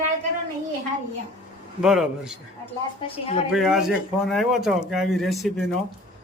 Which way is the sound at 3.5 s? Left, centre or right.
Centre.